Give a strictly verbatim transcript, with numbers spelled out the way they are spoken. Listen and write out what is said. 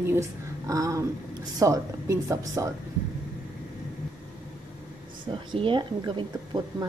Use um, salt, a pinch of salt. So here I'm going to put my